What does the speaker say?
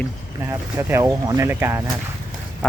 นะครับแถวแถวหอนาฬิกานะครับ